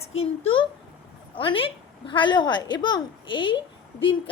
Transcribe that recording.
কিন্তু অনেক ভালো হয় এবং এই দিন।